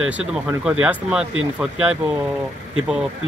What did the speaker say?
Σε σύντομο χρονικό διάστημα την φωτιά υπό.